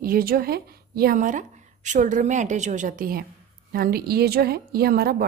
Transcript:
ये जो है ये हमारा शोल्डर में अटैच हो जाती है एंड ये जो है ये हमारा।